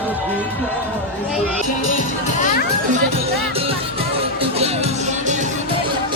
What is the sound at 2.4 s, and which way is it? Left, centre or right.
Music, left.